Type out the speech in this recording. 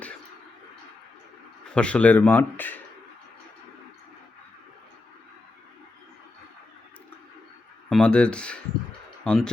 ফসলের মাঠ। আমাদের অঞ্চল।